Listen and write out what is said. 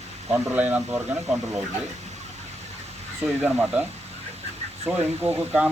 Control అయినంత వరకైనా control అవుతుంది. సో ఇదనమాట. సో ఇంకొక.